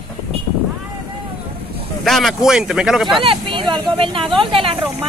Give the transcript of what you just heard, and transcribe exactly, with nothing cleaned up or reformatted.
Dama, cuénteme, ¿qué es lo que pasa? Yo le pido al gobernador de la Romana.